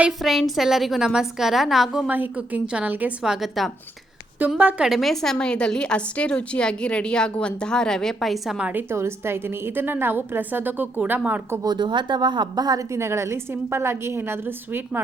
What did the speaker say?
Hi friends, ಎಲ್ಲರಿಗೂ ನಮಸ್ಕಾರ. ನಾಗು ಮಹಿ cooking ಚಾನಲ್ಗೆ ಸ್ವಾಗತ. ತುಂಬ ಕಡಿಮೆ ಸಮಯದಲ್ಲಿ ಅಷ್ಟೇ ರುಚಿಯಾಗಿ ರೆಡಿಯಾಗುವಂತಹ ರವೆ ಪಾಯಸ ಮಾಡಿ ತೋರಿಸ್ತಾ ಇದ್ದೀನಿ. ಇದನ್ನು ನಾವು ಪ್ರಸಾದಕ್ಕೂ ಕೂಡ ಮಾಡ್ಕೋಬೋದು ಅಥವಾ ಹಬ್ಬ ಹರಿದಿನಗಳಲ್ಲಿ ಸಿಂಪಲ್ಲಾಗಿ ಏನಾದರೂ ಸ್ವೀಟ್.